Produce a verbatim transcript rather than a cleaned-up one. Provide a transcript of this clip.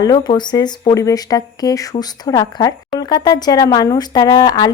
Process পরিবেশটাকে সুস্থ রাখার। কলকাতার যারা মানুষ তারা।